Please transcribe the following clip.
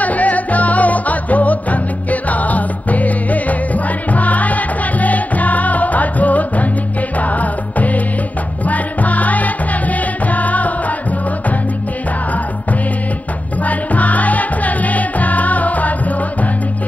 चले जाओ अजोधन के रास्ते। फरमाया चले जाओ अजोधन के रास्ते। फरमाया चले जाओ अजोधन के रास्ते। फरमाया चले जाओ अजोधन के।